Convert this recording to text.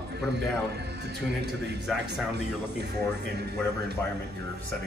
Put them down to tune into the exact sound that you're looking for in whatever environment you're setting.